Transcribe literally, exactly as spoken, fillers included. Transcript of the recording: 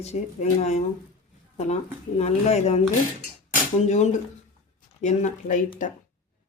வெங்காயம் இதெல்லாம் நல்லா இதை வந்து கொஞ்சோண்டு எண்ணெய் லைட்டாக.